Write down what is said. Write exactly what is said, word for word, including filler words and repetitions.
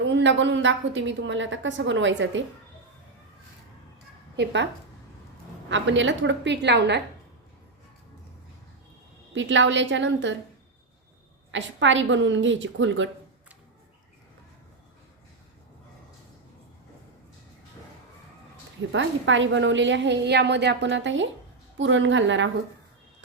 उंडा बनवून दाखवते मी तुम्हाला आता कसं बनवायचं ते. हे पहा, आपण याला थोडं पीठ लावणार. पीठ लावल्याच्या नंतर अशी पारी बनवून घ्यायची खोलगट. हे पहा, ही पारी बनवलेली आहे. यामध्ये आपण आता हे पुरण घालणार आहोत.